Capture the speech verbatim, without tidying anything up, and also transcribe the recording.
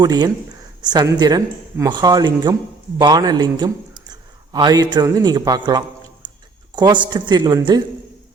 சூரியன், சந்திரன், மகாலிங்கம், பானலிங்கம் ஆகியவற்றை வந்து நீங்கள் பார்க்கலாம். கோஷ்டத்தில் வந்து.